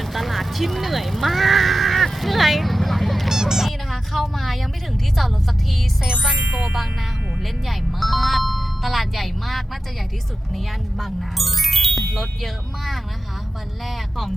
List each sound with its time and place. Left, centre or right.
0.0 s a sound: centre
3.2 s honk: centre
3.7 s music: centre
6.5 s music: right
7.7 s speech: centre